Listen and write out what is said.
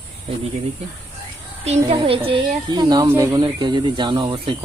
এদিকে দেখি তিনটা হয়েছে। কি নাম বেগুনের কেউ যদি জানো অবশ্যই।